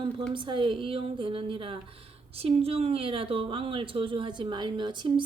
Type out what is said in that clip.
범사에 이용되느니라. 심중에라도 왕을 저주하지 말며.